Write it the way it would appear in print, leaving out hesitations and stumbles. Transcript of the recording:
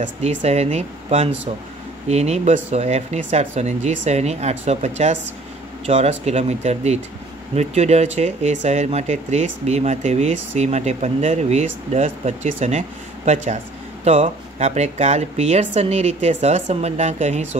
D શહેરની 500, ઈની 200, એફની 700 અને જી શહેરની 850 ચોરસ કિલોમીટર દીઠ. મૃત્યુદર છે એ શહેર માટે 30, બી માટે 20, સી માટે 15, 20, 10, 25 અને 50. તો આપણે કાર્લ પિયર્સનની રીતે સહસંબંધાંક અહીં.